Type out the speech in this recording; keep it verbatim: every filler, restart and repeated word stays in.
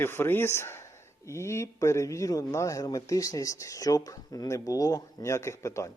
Антифриз і перевірю на герметичність, щоб не було ніяких питань.